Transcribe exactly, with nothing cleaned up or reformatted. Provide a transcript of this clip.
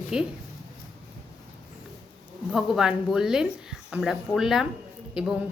ভগবান বললেন, আমরা পড়লাম এবং।